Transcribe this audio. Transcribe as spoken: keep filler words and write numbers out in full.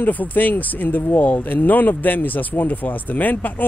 Wonderful things in the world, and none of them is as wonderful as the man, but